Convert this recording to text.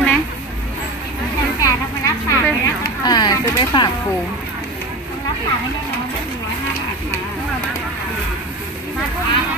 ไหม แต่เรามารับปากนะ ซื้อไปฝากครู รับปากให้แน่นอน 105 บาทค่ะ มาพรุ่งนี้